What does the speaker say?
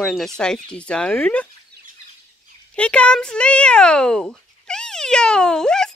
We're in the safety zone. Here comes Leo! Leo! That's